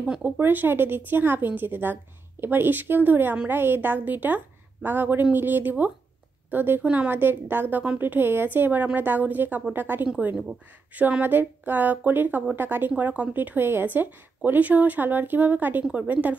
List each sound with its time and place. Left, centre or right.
0.2 s speech: right